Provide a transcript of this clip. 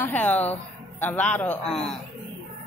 I have a lot of